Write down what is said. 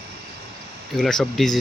এগুলো সব ডিজিটাল।